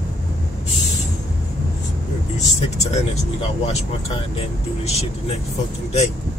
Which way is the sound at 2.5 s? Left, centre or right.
Left.